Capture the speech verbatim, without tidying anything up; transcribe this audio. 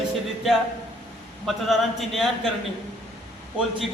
कायदेशीररित्या मतदारांची ने आण करणे, पोलची.